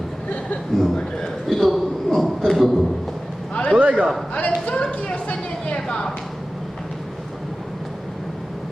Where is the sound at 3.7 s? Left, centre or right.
Right.